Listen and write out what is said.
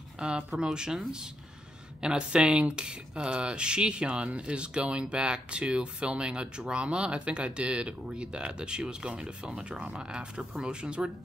Promotions. And I think Sihyun is going back to filming a drama. I think I did read that she was going to film a drama after promotions were